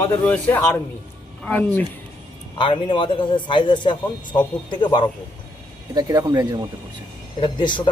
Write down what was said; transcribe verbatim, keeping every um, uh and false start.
আমাদের রয়েছে army. Army. Army আমাদের কাছে সাইজ আছে এখন ছ ফুট থেকে বারো ফুট। এটা কিরকম রেঞ্জের মধ্যে পড়ছে? এটা দেড়শো।